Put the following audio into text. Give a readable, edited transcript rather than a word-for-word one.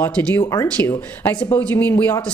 Ought to do, aren't you? I suppose you mean we ought to